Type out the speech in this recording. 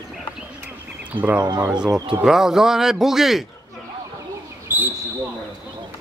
Bravo, mali za loptu. Bravo, Zolane, Bugi!